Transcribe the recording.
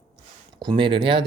구매를 해야.